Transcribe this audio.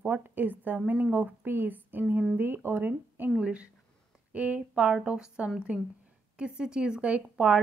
What is the meaning of piece in Hindi or in English? A, part of something, किसी चीज़ का एक part.